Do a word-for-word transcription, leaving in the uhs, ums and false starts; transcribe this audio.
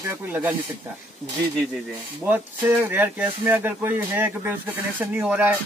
कोई लगा नहीं सकता। जी जी जी जी। बहुत से रेयर केस में अगर कोई है कि भाई उसका कनेक्शन नहीं हो रहा है।